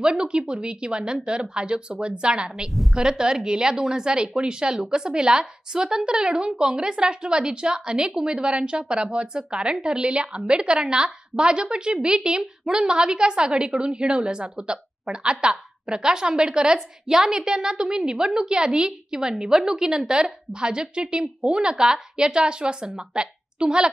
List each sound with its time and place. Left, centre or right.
0.0 s speech: centre
2.7 s a woman's voice: centre
3.0 s a woman's voice: centre